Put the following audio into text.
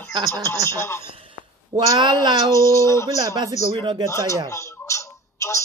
Wahala o, be like bicycle wey no get tire. Just.